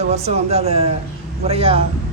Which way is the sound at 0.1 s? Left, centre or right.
Right.